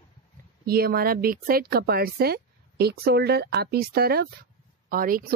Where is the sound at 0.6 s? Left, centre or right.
Right.